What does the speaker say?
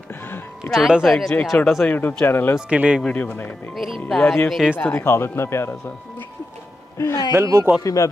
एक छोटा सा यूट्यूब चैनल है, उसके लिए एक वीडियो बनाई थी। यार ये फेस तो दिखा दो इतना प्यारा सा। वेल वो कॉफ़ी मैं।